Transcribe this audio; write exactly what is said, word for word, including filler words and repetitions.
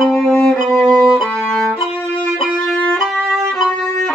(no speech)